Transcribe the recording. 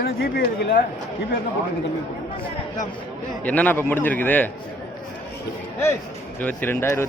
GPay இருக்குல்ல, GPay தான் போட்டுருங்க தம்பி. என்னண்ணா இப்போ முடிஞ்சிருக்குது? 22ஆ?